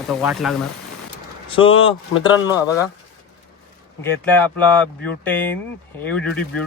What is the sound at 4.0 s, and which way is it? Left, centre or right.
Speech, centre.